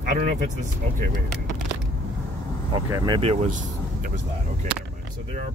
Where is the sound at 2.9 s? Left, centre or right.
Centre.